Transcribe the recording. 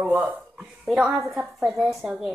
Up. We don't have a cup for this, so get.